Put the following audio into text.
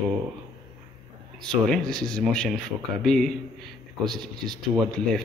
Sorry, this is the motion for car B because it is toward left.